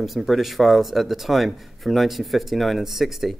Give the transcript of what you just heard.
From some British files at the time from 1959 and 60.